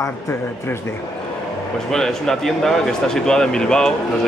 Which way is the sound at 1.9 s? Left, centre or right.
Centre.